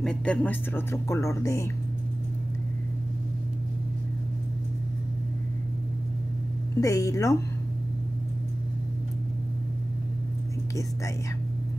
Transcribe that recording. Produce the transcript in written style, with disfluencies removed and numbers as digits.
Meter nuestro otro color de hilo. Aquí está ya.